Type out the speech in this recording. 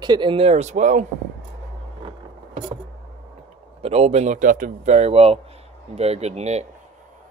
Kit in there as well, but all been looked after very well in very good nick.